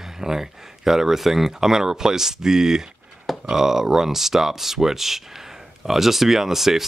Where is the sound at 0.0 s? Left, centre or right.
Centre.